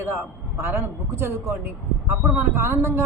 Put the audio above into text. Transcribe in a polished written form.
లేదా పారాయణ బుక్ చదువుకోండి. అప్పుడు మనకు ఆనందంగా.